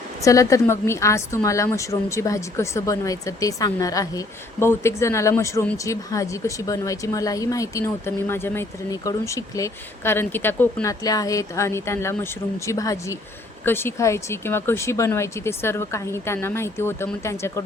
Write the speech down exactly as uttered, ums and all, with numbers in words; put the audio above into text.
चला तर मग मी आज तुम्हाला मशरूमची भाजी कसं बनवायचं ते सांगणार आहे. बहुतेक जणाला मशरूमची भाजी कशी बनवायची मलाही माहिती नव्हतं. मी माझ्या मैत्रिणीकडून शिकले, कारण की त्या कोकणातल्या आहेत आणि त्यांना मशरूमची भाजी कशी खायची किंवा कशी बनवायची ते सर्व काही त्यांना माहिती होतं. मग त्यांच्याकडून.